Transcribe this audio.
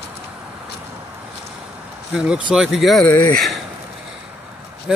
And it looks like we got a